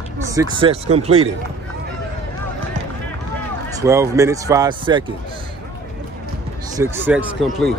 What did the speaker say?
6 sets completed. 12 minutes, 5 seconds. 6 sets completed.